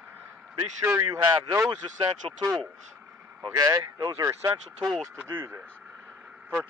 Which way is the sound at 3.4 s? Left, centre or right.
Right.